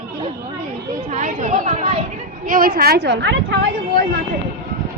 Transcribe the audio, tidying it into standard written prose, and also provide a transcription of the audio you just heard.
ওই ছায় চল। আরে ছাওয়াই ওই মাথায়।